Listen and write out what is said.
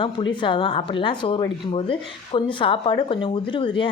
புளி சாதம் அப்படிலாம் சோறு வடிக்கும்போது கொஞ்சம் சாப்பாடு கொஞ்சம் உதிரி உதிரியாக.